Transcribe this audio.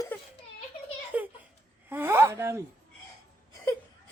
Dami.